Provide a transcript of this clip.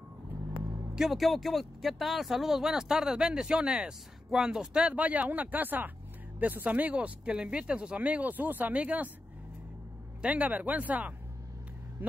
¿Qué hubo, qué hubo, qué hubo? ¿Qué tal? Saludos, buenas tardes, bendiciones. Cuando usted vaya a una casa de sus amigos, que le inviten sus amigos, sus amigas, tenga vergüenza.